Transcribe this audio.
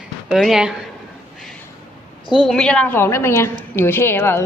เออเนี่ย ครูมีตารางสอบด้วยเป็นไงอยู่เท่ป่ะ